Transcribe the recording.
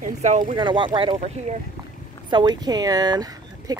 And so we're gonna walk right over here so we can pick